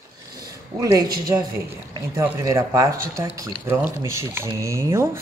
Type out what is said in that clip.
O leite de aveia. Então, a primeira parte tá aqui, pronto, mexidinho.